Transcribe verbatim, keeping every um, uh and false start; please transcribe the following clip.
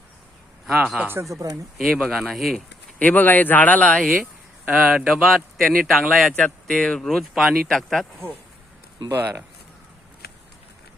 हा हा पक्ष्यांचं प्राणी. हे बघा ना, हे हे बघा, हे झाडाला हे अ, डबा त्यांनी टांगला, याच्यात ते रोज पाणी टाकतात. हो. बर.